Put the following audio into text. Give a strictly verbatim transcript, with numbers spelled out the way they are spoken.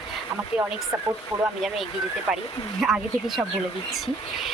আমাকে অনেক সাপোর্ট করো, আমি যেন এগিয়ে যেতে পারি। আগে থেকে সব বলে দিচ্ছি।